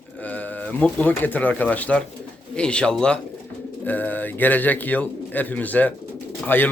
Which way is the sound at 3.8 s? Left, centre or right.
Left.